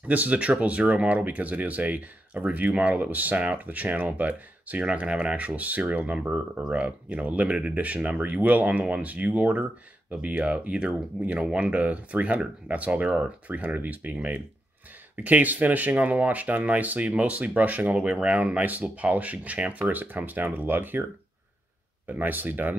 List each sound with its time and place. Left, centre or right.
0.1 s speech: right
22.0 s speech: right